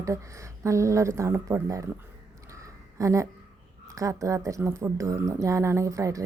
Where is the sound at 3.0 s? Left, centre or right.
Right.